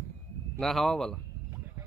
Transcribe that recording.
না, খাওয়া ভালা।